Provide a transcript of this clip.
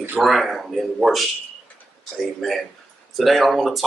Ground in worship. Amen. Today I want to talk.